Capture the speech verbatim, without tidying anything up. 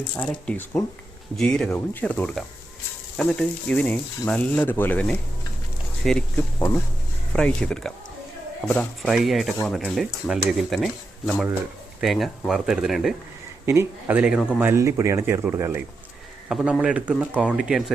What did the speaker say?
അര ടീസ്പൂൺ ജീരകവും ചേർത്ത് കൊടുക്കാം. എന്നിട്ട് ഇതിനെ നല്ലതുപോലെ തന്നെ ശരിക്കും ഒന്ന് ഫ്രൈ ചെയ്തെടുക്കാം. അപ്പോൾ ദാ ഫ്രൈ ആയിട്ടൊക്കെ വന്നിട്ടുണ്ട്. നല്ല രീതിയിൽ തന്നെ നമ്മൾ തേങ്ങ വറുത്തെടുത്തിട്ടുണ്ട്. ഇനി അതിലേക്ക് നമുക്ക് മല്ലിപ്പൊടിയാണ് ചേർത്ത് കൊടുക്കാനുള്ളത്. അപ്പോൾ നമ്മൾ എടുക്കുന്ന ക്വാണ്ടിറ്റി അനുസരിച്ച്.